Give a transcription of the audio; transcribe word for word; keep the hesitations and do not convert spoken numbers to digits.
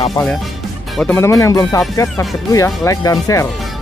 Kapal ya. Buat teman-teman yang belum subscribe, subscribe dulu ya, like dan share.